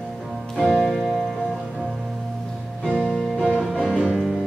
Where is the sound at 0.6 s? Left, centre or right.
Centre.